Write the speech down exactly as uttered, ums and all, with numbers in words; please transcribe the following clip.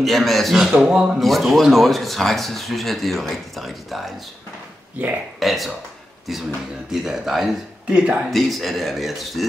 Jamen altså, I store nordiske i store nordiske træk, så synes jeg, det er jo rigtig, rigtig dejligt. Ja. Altså, det som jeg mener, det der er dejligt. Det er dejligt. Dels er det at være til stede.